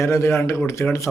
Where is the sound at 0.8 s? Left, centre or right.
Left.